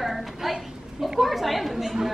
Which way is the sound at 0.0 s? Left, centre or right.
Centre.